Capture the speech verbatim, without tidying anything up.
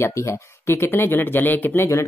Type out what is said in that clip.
जाती है कि कितने यूनिट जले, कितने यूनिट।